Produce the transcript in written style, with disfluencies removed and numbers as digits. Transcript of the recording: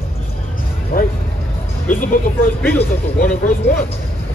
Right? This is the book of 1 Peter, chapter 1 and verse 1.